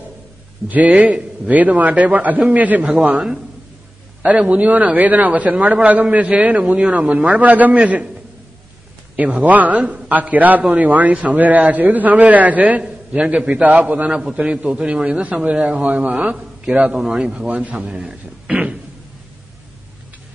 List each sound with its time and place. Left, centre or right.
0.7 s a man's voice: right
4.2 s a man's voice: right
9.1 s speech: right
9.5 s a man's voice: right
14.1 s a man's voice: centre
16.9 s a man's voice: centre
17.5 s a man's voice: right
18.5 s a sound: centre